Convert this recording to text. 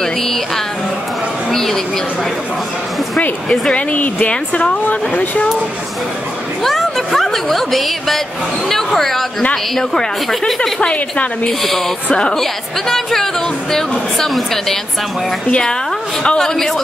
Really, really, really likable. That's great. Is there any dance at all in the show? Well, there probably will be, but no choreography. No choreographer. Because it's a play, it's not a musical, so. Yes, but I'm sure someone's going to dance somewhere. Yeah? Oh, I mean,